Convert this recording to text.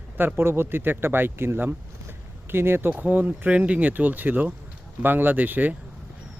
তার পরবর্তীতে একটা বাইক কিনলাম, কিনে তখন ট্রেন্ডিংয়ে চলছিল বাংলাদেশে।